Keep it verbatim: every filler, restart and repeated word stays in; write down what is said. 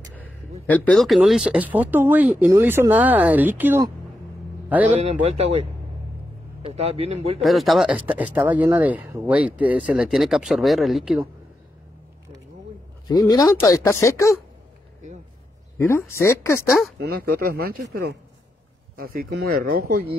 El pedo que no le hizo, es foto, güey, y no le hizo nada el líquido. Estaba bien envuelta, güey. Estaba bien envuelta. Pero estaba, está, estaba llena de, güey, se le tiene que absorber el líquido. Pero no, güey. Sí, mira, está, está seca. Mira. Mira, seca está. Unas que otras manchas, pero así como de rojo y...